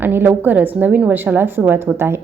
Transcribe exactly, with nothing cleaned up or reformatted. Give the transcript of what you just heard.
आणि लवकरच नवीन वर्षाला सुरुवात होत आहे.